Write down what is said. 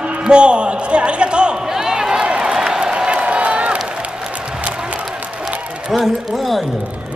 もう来てありがとう。 Where are you?